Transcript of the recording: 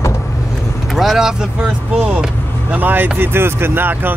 Right off the first pull, them IET2s could not come